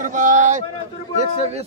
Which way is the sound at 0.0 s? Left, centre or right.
Right.